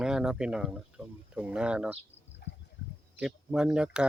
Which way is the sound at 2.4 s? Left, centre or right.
Left.